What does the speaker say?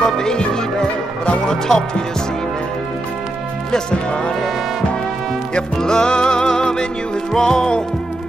Baby, but I want to talk to you this evening. Listen, honey, if loving you is wrong,